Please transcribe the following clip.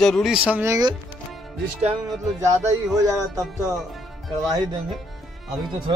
ज़रूरी समझेंगे। जिस टाइम मतलब ज़्यादा ही हो जाएगा तब तो करवा ही देंगे, अभी तो थोड़ा।